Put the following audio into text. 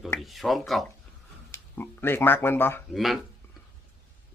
ตัวนี้29 เลขมักแมันบ่ มัน